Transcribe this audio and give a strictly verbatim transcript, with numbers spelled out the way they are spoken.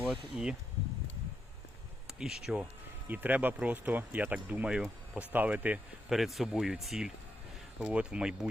От і, і що? І треба просто, я так думаю, поставити перед собою ціль, от, в майбутньому.